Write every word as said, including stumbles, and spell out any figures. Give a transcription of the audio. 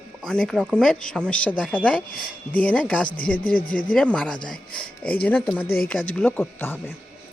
অনেক রকমের সমস্যা দেখা দেয়, দিয়ে না গাছ ধীরে ধীরে ধীরে ধীরে মারা যায়। এই জন্য তোমাদের এই কাজগুলো করতে হবে।